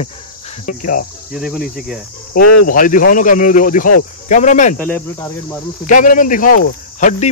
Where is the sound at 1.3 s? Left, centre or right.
Centre.